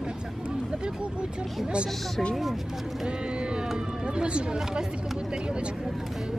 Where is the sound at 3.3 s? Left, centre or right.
Right.